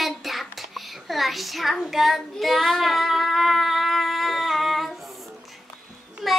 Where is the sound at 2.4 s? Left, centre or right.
Centre.